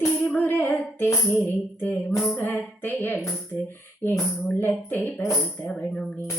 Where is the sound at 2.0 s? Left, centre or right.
Centre.